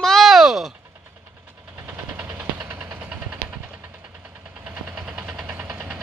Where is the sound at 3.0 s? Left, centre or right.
Right.